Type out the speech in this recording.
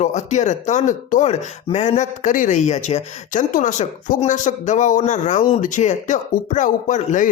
અત્યારે તન તોડ મહેનત કરી રહ્યા છે. જંતુનાશક, ફૂગનાશક દવાઓના રાઉન્ડ છે તે ઉપરા ઉપર લઈ.